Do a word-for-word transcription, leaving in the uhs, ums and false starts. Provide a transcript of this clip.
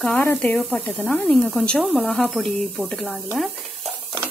காரம் தேவைப்பட்டதுன்னா நீங்கள் கொஞ்சம் மிளகா பொடி போட்டுக்கலாம் அதில்.